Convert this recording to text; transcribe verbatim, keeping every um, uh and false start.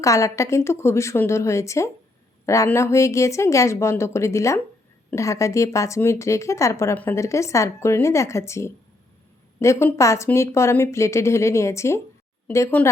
কালারটা কিন্তু খুবই সুন্দর হয়েছে। রান্না হয়ে গিয়েছে, গ্যাস বন্ধ করে দিলাম। ঢাকা দিয়ে পাঁচ মিনিট রেখে তারপর আপনাদেরকে সার্ভ করে নিয়ে দেখাচ্ছি। দেখুন, পাঁচ মিনিট পর আমি প্লেটে ঢেলে নিয়েছি। দেখুন।